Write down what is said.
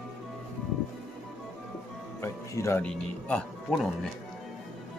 はい、左に、あ、おるもんね。